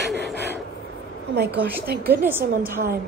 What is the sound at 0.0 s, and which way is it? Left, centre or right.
Gasp, right.